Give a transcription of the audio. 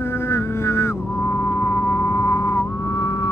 (no speech)